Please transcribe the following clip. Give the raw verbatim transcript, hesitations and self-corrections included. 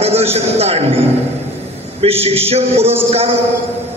पारदर्शकता आणली. म्हणजे शिक्षक पुरस्कार.